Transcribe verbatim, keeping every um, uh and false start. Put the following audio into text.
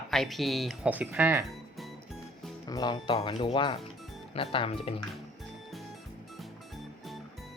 ไอ พี หกสิบห้า มาลองต่อกันดูว่าหน้าตามันจะเป็นยังไง